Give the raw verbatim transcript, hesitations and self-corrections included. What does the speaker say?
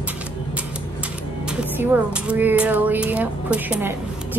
You can see we're really pushing it.